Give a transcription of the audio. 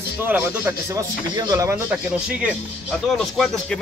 Toda la bandota que se va suscribiendo, a la bandota que nos sigue, a todos los cuates que me